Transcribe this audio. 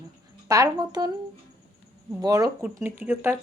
তার মতন বড় কূটনীতিকতা।